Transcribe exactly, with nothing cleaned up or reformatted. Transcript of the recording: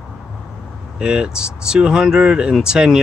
It's two hundred and ten